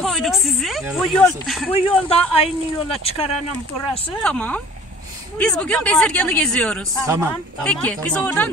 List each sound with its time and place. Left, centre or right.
0.0 s a sound: centre
1.7 s a man's voice: centre
4.2 s a woman's voice: centre